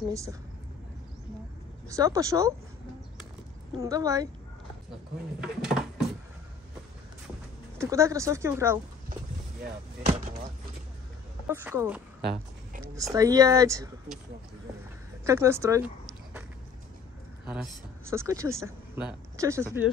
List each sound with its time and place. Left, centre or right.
0.1 s speech: centre
1.9 s speech: centre
3.7 s speech: centre
5.4 s speech: centre
7.8 s speech: centre
10.0 s speech: right
11.4 s a woman's voice: centre
15.2 s speech: centre
18.1 s speech: centre